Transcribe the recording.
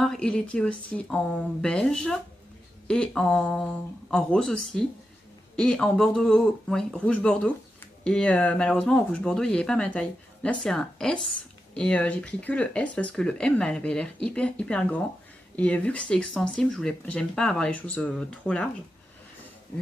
Il était aussi en beige et en rose aussi. Et en bordeaux, ouais, rouge bordeaux. Et malheureusement, en rouge bordeaux, il n'y avait pas ma taille. Là, c'est un S. Et j'ai pris que le S parce que le M avait l'air hyper, hyper grand. Et vu que c'est extensible, j'aime pas avoir les choses trop larges.